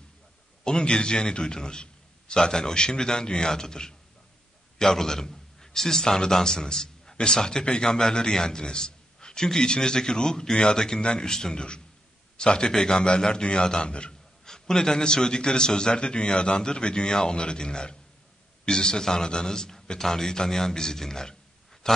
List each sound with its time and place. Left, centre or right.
0.7 s a man's voice: left